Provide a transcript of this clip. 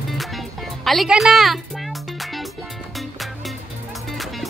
Halika na!